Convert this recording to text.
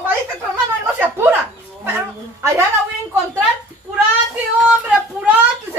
Ahí que tu hermano no se apura. Pero allá la voy a encontrar. Apurate, hombre, apurate.